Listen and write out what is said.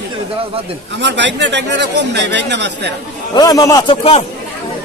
আমার বাইক না টাইক না কম নাই, বাইক না মাস্টার। ওই মামা চুপ কর।